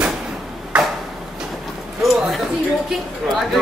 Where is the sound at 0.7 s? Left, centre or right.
Centre.